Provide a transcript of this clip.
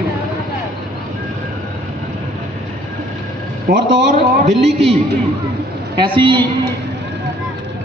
और तो और दिल्ली की ऐसी।